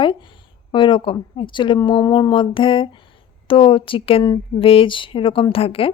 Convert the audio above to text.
ওই রকম। অ্যাকচুয়ালি মোমোর মধ্যে তো চিকেন, ভেজ এরকম থাকে।